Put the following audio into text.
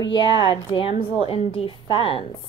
Yeah, damsel in defense.